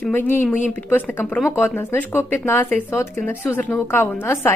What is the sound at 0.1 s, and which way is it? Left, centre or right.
A woman's voice, left.